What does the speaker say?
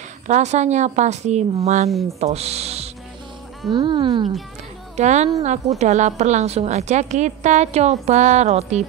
Rasanya pasti mantos. Dan aku udah lapar, langsung aja kita coba roti.